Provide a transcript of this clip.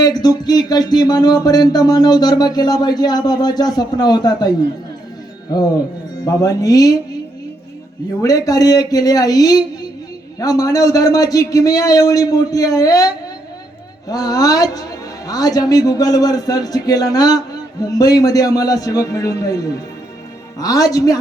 एक दुःखी कष्टी मानवापर्यंत मानव धर्म केला पाहिजे, हा बाबाचा सपना होता ताई. हो, बाबांनी एवढे कार्य केले आई. या मानव धर्माची किमया एवढी मोठी आहे का आज आम्ही गुगलवर सर्च केला ना, मुंबईमध्ये आम्हाला सेवक मिळून राहिले. आज मी.